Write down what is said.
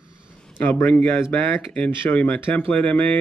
I'll bring you guys back and show you my template I made.